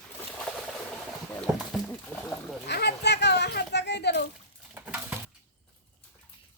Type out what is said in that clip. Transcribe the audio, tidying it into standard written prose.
হাত জাগাও, হাত জাগাই ধরো।